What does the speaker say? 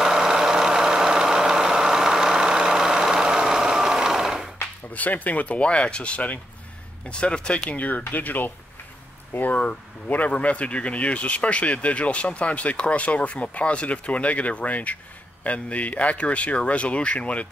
Now the same thing with the y-axis setting. Instead of taking your digital or whatever method you're going to use, especially a digital, sometimes they cross over from a positive to a negative range, and the accuracy or resolution when it